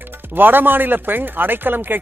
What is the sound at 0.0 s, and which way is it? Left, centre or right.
Speech, right.